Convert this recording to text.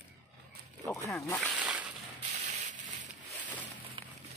ลกห่างละ